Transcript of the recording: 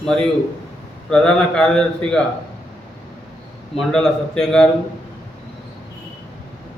మరియు ప్రధాన కార్యదర్శిగా మండల సత్యం గారు.